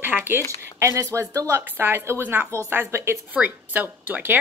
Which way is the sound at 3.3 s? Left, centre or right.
Right.